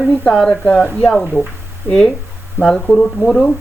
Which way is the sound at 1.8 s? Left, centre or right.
Right.